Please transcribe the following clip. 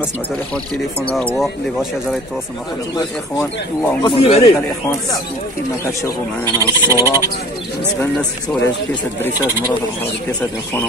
سمعتوا الاخوان، التليفون ها هو، اللي بغى شي حاجة يتواصل مع خونا الاخوان. اللهم بارك الاخوان، كما كتشوفوا معنا هنا الصورة. بالنسبة للناس اللي على pièces dressage مرة أخرى، pièces أخونا.